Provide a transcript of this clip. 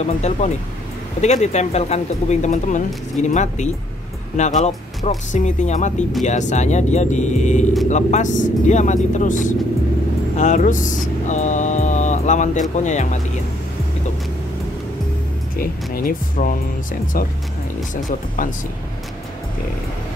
Teman telepon nih, ketika ditempelkan ke kuping teman-teman segini mati. Nah, kalau proximity-nya mati, biasanya dia dilepas, dia mati terus. Harus lawan teleponnya yang matiin gitu. Oke, nah ini front sensor, nah ini sensor depan sih. Oke.